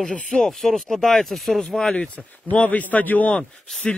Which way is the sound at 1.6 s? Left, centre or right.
Centre.